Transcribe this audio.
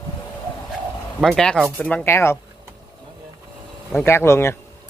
Bán cát không? Tính bán cát không? Bán cát luôn nha.